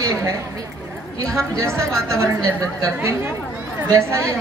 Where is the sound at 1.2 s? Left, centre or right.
Right.